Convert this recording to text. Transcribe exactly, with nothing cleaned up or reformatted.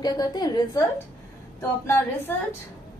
क्या करते हैं? रिजल्ट। तो अपना रिजल्ट।